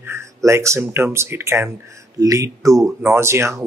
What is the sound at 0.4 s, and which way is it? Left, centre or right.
Speech, right.